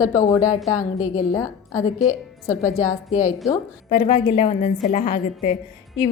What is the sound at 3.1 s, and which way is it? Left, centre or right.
A woman's voice, left.